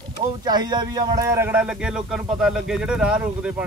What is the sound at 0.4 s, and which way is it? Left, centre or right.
Speech, centre.